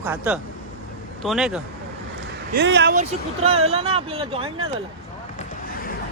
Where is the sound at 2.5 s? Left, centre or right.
Right; by 4.5 s centre.